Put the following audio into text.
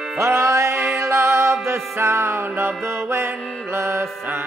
For I love the sound of the windlass.